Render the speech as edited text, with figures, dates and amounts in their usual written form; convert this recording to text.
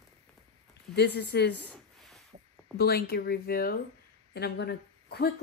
This is his blanket reveal, and I'm gonna quickly